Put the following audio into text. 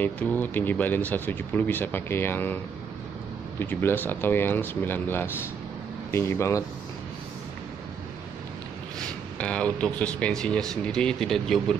Itu tinggi badan 170 bisa pakai yang 17 atau yang 19. Tinggi banget. Untuk suspensinya sendiri tidak jauh.